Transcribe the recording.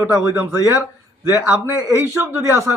ওটা কইতাম চাইয়ার যে আপনে এইসব যদি আচার।